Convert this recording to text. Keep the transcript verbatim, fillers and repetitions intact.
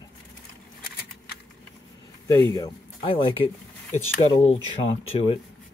There you go. I like it. It's got a little chonk to it.